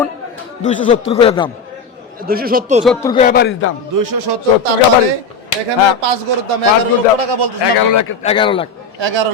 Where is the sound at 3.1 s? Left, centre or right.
Left.